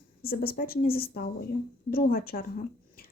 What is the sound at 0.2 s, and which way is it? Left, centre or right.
A woman's voice, left.